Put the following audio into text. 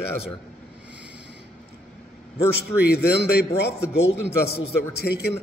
Verse 3, then they brought the golden vessels that were taken